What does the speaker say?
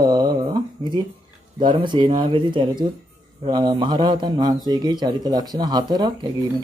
ඉතින් ධර්ම සේනාධිපති සැරියුත් මහරහතන් වහන්සේගේ චරිත ලක්ෂණ හතරක් ඇගීමට.